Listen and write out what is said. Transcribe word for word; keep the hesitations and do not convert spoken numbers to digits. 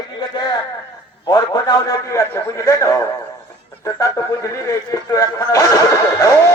এইদিকে দেখ, বর কন্যাও রেডি আছে, বুঝলে তো? সেটা তো বুঝলি রে, কিন্তু এখনো।